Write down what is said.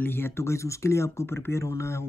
है। तो गाइस उसके लिए आपको प्रिपेयर होना।